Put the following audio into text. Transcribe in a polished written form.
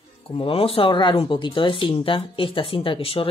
Como vamos a ahorrar un poquito de cinta, esta cinta que yo